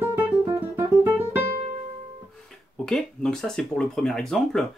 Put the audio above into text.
Ok, donc ça c'est pour le premier exemple.